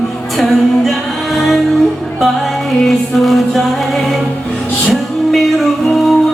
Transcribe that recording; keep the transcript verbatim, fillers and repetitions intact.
เธอนั้นไป สู่ใจ ฉันไม่รู้